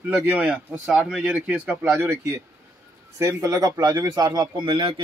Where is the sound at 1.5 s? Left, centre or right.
Right.